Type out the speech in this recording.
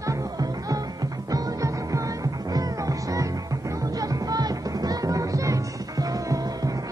(no speech)